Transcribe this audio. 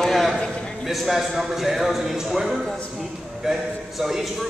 Have mismatched numbers of arrows in each quiver. Okay, so each group.